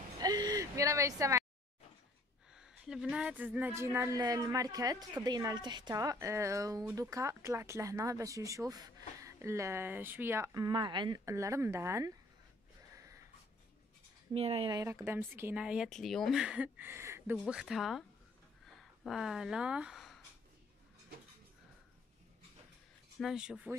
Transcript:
ميرا ما يسمع. البنات زدنا جينا لل market، قضينا لتحت، ودوكا طلعت لهنا باش نشوف شوية ماعن لرمضان. ميرا راهي راكده مسكينه، عيات اليوم دوختها. Voilà نشوفوا.